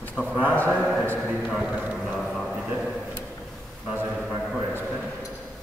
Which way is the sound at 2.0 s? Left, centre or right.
Centre.